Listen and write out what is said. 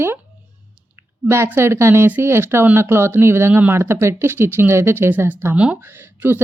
Back సైడ్కి అనేసి extra ఉన్న క్లాత్ని ఈ విధంగా మడత పెట్టి స్టిచ్చింగ్ అయితే చేసేస్తాము. చూసారు.